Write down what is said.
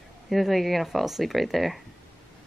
You look like you're gonna fall asleep right there.